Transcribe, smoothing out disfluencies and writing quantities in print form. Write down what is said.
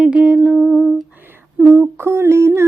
গেল, মুখ খুলি না।